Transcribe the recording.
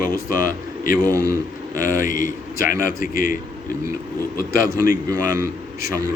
ব্যবস্থা এবং চায়না থেকে অত্যাধুনিক বিমান সংগ্রহ।